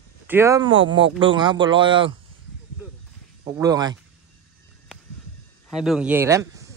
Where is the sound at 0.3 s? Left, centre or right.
Centre.